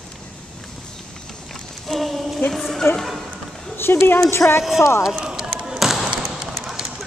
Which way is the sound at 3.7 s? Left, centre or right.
Left.